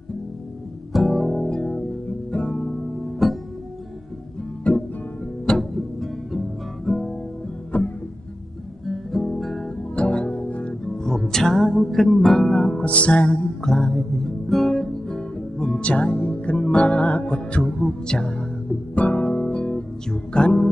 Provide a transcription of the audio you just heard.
ร่วมทางกันมาก็แสนไกล ร่วมใจกันมาก็ทุกจาง อยู่กัน